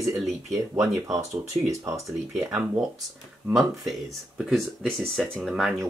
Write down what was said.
Is it a leap year, 1 year past or 2 years past a leap year, and what month it is, because this is setting the manual